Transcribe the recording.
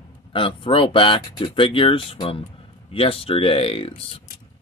And a throwback to figures from yesterdays.